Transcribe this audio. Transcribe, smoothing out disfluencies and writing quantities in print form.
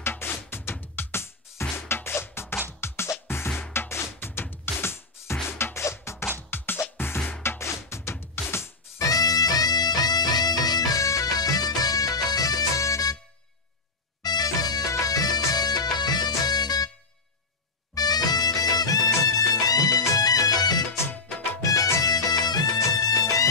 (no speech)